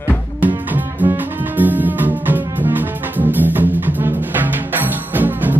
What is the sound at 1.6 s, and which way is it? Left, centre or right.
Music, right.